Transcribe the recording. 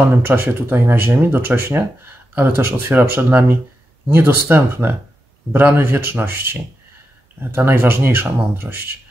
Czasie tutaj na ziemi, docześnie, ale też otwiera przed nami niedostępne bramy wieczności. Ta najważniejsza mądrość.